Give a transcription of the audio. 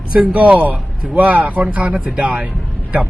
ซึ่งก็ถือว่าค่อนข้างน่าเสียดายกับ